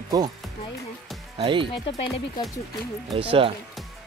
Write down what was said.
को? आई ना। आई। मैं तो पहले भी कर चुकी हूँ। ऐसा?